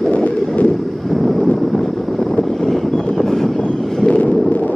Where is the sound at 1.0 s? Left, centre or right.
Centre.